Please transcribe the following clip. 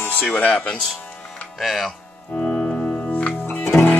You see what happens. Now.